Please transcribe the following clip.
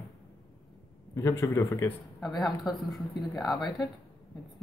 Ich habe schon wieder vergessen. Aber wir haben trotzdem schon viel gearbeitet. Jetzt.